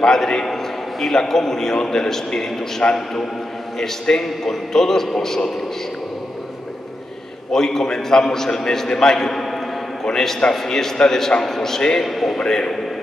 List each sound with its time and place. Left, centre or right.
0.0 s a man's voice: centre
2.8 s a man's voice: left
4.2 s a man's voice: centre
7.5 s a man's voice: centre
12.4 s a man's voice: centre